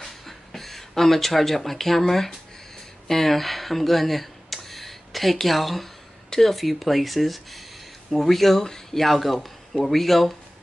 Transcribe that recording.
I'm gonna charge up my camera and I'm gonna take y'all to a few places. Where we go, y'all go. Where we go,